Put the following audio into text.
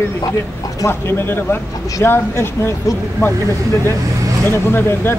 İlgili mahkemeleri var. Yarın Eşme Hukuk Mahkemesi'nde de yine buna benzer.